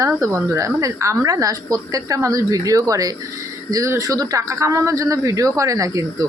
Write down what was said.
জানো তো বন্ধুরা, মানে আমরা না, প্রত্যেকটা মানুষ ভিডিও করে, যে শুধু টাকা কামানোর জন্য ভিডিও করে না কিন্তু।